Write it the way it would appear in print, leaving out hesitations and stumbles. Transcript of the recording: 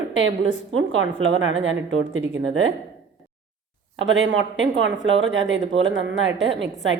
Table spoon കോൺഫ്ലവറാണ് ഞാൻ ഇട്ട് കൊടുത്തിരിക്കുന്നത്. അപ്പോൾ അതേ മുട്ടയും കോൺഫ്ലവറും ഞാൻ ഇതുപോലെ നന്നായിട്ട് മിക്സാക്കി.